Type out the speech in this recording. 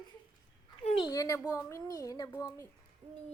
নিয়ে নেবো আমি, নিয়ে নেবো আমি। নিয়ে।